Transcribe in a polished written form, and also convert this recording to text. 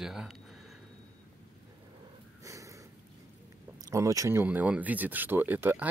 Он очень умный, он видит, что это.